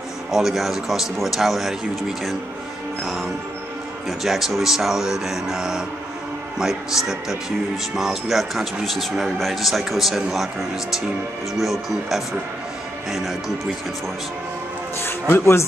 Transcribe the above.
All the guys across the board. Tyler had a huge weekend. Jack's always solid, and Mike stepped up huge. Miles, we got contributions from everybody. Just like Coach said in the locker room, his team, it was real group effort and a group weekend for us. Was